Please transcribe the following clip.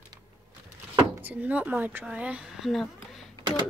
It's not my dryer, and I've got